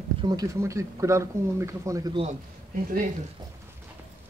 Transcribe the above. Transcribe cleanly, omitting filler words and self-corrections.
Filma aqui, filma aqui. Cuidado com o microfone aqui do lado. Entra, entra.